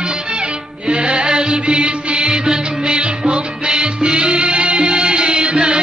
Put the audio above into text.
يا قلبي سيبك من الحب سيبك.